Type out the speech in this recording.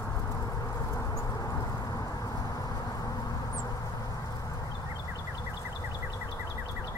(no speech)